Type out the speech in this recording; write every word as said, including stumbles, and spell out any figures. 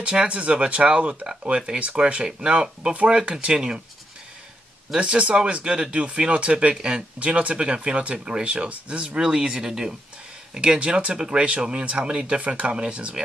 Chances of a child with, with a square shape. Now, before I continue, it's just always good to do phenotypic and genotypic and phenotypic ratios. This is really easy to do. Again, genotypic ratio means how many different combinations we have.